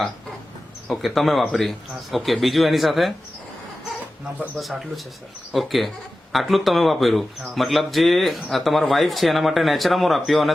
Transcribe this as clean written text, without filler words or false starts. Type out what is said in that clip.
Okay, તમે વાપરી? હા, સર. ઓકે, બીજું એની સાથે? ના, બસ આટલું છે સર. ઓકે, આટલું જ તમે વાપર્યું? હા. મતલબ જે તમારા વાઈફ છે એના માટે નેચરામોર આપ્યો અને